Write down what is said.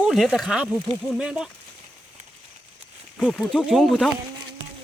เห็นแต่ขาผู้แม่นบ่ ผู้ชุกชุงผู้เท่า